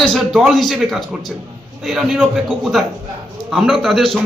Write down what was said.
দল হিসেবে কাজ করছেন। এরা নিরপেক্ষ কোথায়? আমরা তাদের।